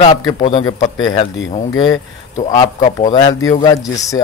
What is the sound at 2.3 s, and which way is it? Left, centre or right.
Speech, left.